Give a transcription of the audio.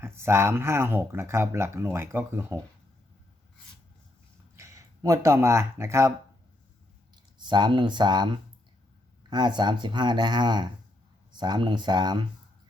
3 5 6 นะครับ หลักหน่วยก็คือ 6 งวดต่อมานะครับ 3 1 3 5 3 15 ได้ 5 3 1 3